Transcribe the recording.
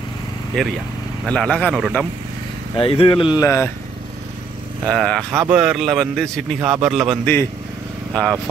Area, நல்ல அழகான ஒரு இடம். இதுகளில் ஹார்பரில் வந்து சிட்னி ஹார்பரில் வந்து.